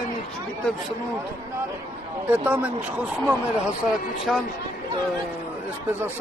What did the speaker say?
Չգիտեմ, սնունդ։ Այդ ամեն ինչ խոսում է մեր հասարակության, այսպես ասած,